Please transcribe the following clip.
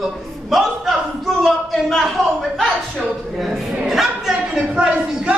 Most of them grew up in my home with my children. And I'm thanking and praising God.